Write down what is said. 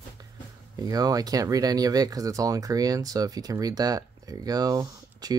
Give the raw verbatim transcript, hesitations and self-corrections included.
There you go. I can't read any of it because it's all in Korean, so if you can read that, there you go.